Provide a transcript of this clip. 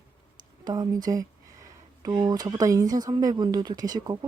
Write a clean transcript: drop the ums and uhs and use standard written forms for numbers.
그다음 이제 또 저보다 인생 선배분들도 계실 거고.